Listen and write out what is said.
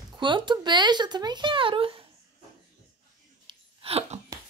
Quanto beijo, eu também quero.